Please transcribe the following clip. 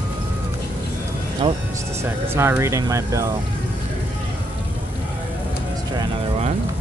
Oh, just a sec. It's not reading my bill. Let's try another one.